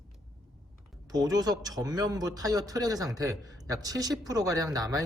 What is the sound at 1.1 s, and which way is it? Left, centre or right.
Speech, centre.